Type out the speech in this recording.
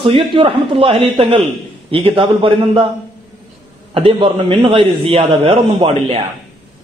സുയൂത്തി റഹ്മത്തുള്ളാഹി അലൈഹി തങ്ങൾ ഈ കിതാബിൽ പറയുന്നത് എന്താ? അദ്ദേഹം പറഞ്ഞു, മിൻ ഗൈരി സിയാദ, വേറൊന്നും പാടില്ല.